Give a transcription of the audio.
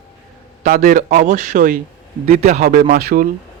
তাদের অবশ্যই দিতে হবে মাসুল।